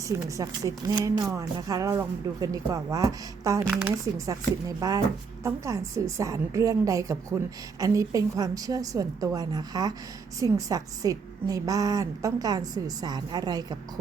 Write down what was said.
สิ่งศักดิ์สิทธิ์แน่นอนนะคะ เราลองมาดูกันดีกว่าว่า ตอนนี้สิ่งศักดิ์สิทธิ์ในบ้านต้องการสื่อสารเรื่องใดกับคุณ อันนี้เป็นความเชื่อส่วนตัวนะคะ สิ่งศักดิ์สิทธิ์ในบ้านต้องการสื่อสารอะไรกับคุณ